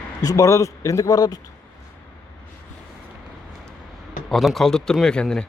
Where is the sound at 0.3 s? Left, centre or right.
Left.